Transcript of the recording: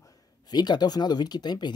Fica até o final do vídeo que tá imperdível.